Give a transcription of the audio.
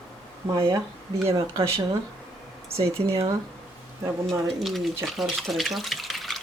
Maya, bir yemek kaşığı zeytinyağı ve bunları iyice karıştıracağım.